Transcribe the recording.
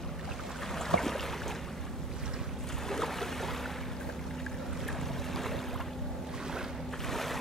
(no speech)